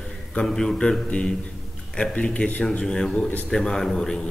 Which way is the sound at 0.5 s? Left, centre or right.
Centre.